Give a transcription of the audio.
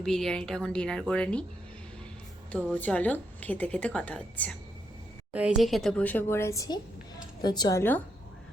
বিরিয়ানিটা এখন ডিনার করে নিই। তো চলো খেতে খেতে কথা হচ্ছে। তো এই যে খেতে বসে পড়েছি, তো চলো।